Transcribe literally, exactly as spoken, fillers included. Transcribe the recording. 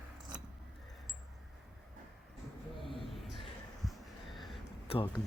Так.